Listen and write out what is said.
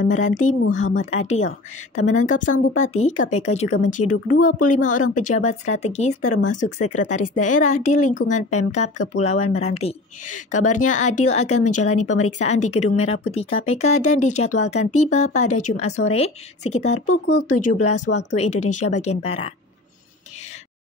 Meranti Muhammad Adil. Tak menangkap sang bupati, KPK juga menciduk 25 orang pejabat strategis termasuk sekretaris daerah di lingkungan Pemkab Kepulauan Meranti. Kabarnya Adil akan menjalani pemeriksaan di Gedung Merah Putih KPK dan dijadwalkan tiba pada Jumat sore sekitar pukul 17 waktu Indonesia bagian Barat.